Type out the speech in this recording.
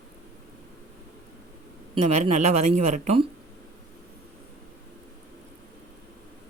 இந்த மாதிரி நல்லா வதங்கி வரட்டும்.